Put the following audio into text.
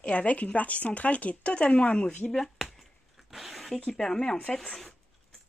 Et avec une partie centrale qui est totalement amovible et qui permet en fait